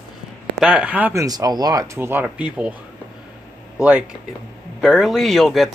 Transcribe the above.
That happens a lot to a lot of people. Like, barely you'll get